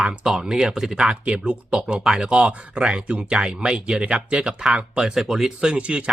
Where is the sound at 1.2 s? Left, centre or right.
Right.